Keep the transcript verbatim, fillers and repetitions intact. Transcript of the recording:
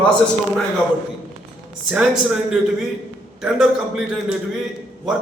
ప్రాసెస్లో ఉన్నాయి కాబట్టి శాంక్షన్ అయ్యేటివి, టెండర్ కంప్లీట్ అయ్యేటివి, వర్క్.